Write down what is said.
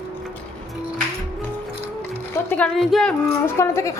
তোর থেকে আমি নিজে মুস্কানের থেকে।